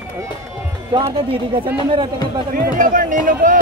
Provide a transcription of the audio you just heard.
तो दीदी का चंदा मेरा।